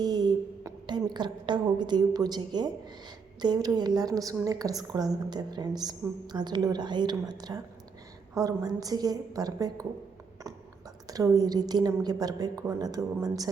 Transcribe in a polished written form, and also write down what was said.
ಟೈಮಿಗೆ ಕರೆಕ್ಟಾಗಿ ಹೋಗಿದ್ದೀವಿ ಪೂಜೆಗೆ. ದೇವರು ಎಲ್ಲರನ್ನೂ ಸುಮ್ಮನೆ ಕರೆಸ್ಕೊಳ್ಳಲ್ವಂತೆ ಫ್ರೆಂಡ್ಸ್. ಅದರಲ್ಲೂ ರಾಯರು ಮಾತ್ರ ಅವ್ರ ಮನಸ್ಸಿಗೆ ಬರಬೇಕು, ಭಕ್ತರು ಈ ರೀತಿ ನಮಗೆ ಬರಬೇಕು ಅನ್ನೋದು ಮನಸ್ಸಲ್ಲಿ.